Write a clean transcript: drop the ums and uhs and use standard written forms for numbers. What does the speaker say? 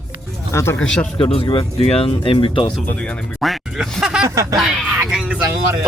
Evet arkadaşlar, gördüğünüz gibi dünyanın en büyük tavası, bu da dünyanın en büyük. Kanka sen var ya.